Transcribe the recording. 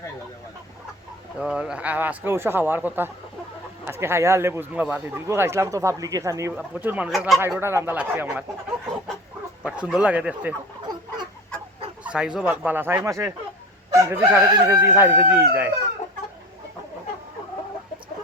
তো আজকে অবশ্য খাওয়ার কথা, আজকে খাইয়া হারলে বুঝবো আবার। সেদিনকেও খাইছিলাম তো পাবলিকে খানি, প্রচুর মানুষ আসলে, চাইরোটা রান্দা লাগছে আমার, বাট সুন্দর লাগে দেখতে। সাইজও বালা, 4 মাসে 3 কেজি, 3.5 কেজি, 4 কেজি অই যায়।